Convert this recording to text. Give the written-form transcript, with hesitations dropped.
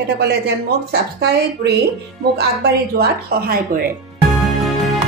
তেখেতসকলে যেন মোক ছাবস্ক্ৰাইব কৰি মোক আগবাঢ়ি যোৱাত সহায় কৰে।